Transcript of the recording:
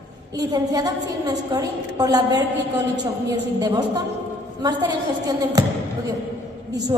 Licenciado en Film Scoring por la Berklee College of Music de Boston, máster en Gestión de Audiovisual.